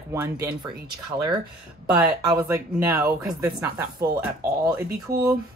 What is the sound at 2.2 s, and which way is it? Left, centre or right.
Speech, centre.